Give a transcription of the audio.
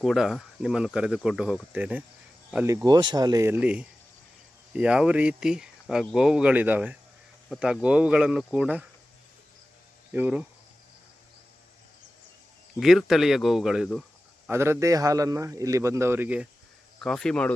ಕೂಡ ನಿಮ್ಮನ್ನು ಕರೆದುಕೊಂಡು ಹೋಗುತ್ತೇನೆ. ಅಲ್ಲಿ ಗೋಶಾಲೆಯಲ್ಲಿ ಯಾವ ರೀತಿ ಆ ಗೋವುಗಳಿದ್ದಾವೆ ಮತ್ತು ಆ ಗೋವುಗಳನ್ನು ಕೂಡ ಇವರು ಗಿರ್ ತಳಿಯ ಗೋವುಗಳಿದು, ಅದರದ್ದೇ ಹಾಲನ್ನು ಇಲ್ಲಿ ಬಂದವರಿಗೆ ಕಾಫಿ.